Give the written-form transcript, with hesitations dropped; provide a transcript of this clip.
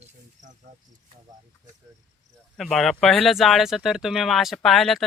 बघा, पहिलं जाळ्याचं तर तुम्ही मासे पाहिलं.